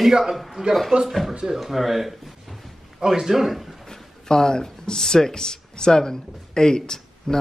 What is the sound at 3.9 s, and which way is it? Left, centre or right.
Speech, centre.